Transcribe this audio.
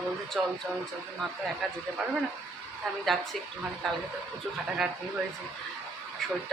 বলছে চল চল চল, মা তো একা যেতে পারবে না, আমি যাচ্ছি একটুখানি। কালকে তো প্রচুর খাটাখাটনি হয়েছে, শরীরটা।